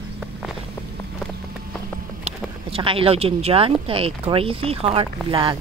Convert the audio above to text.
At saka hello dyan kay Crazy Heart Vlog.